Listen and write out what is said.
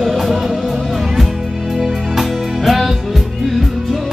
As a future.